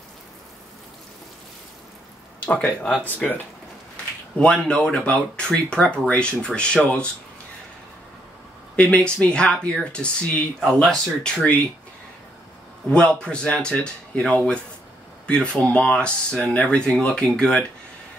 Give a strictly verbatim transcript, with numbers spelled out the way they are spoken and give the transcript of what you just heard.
Okay, that's good. One note about tree preparation for shows. It makes me happier to see a lesser tree well presented, you know, with beautiful moss and everything looking good.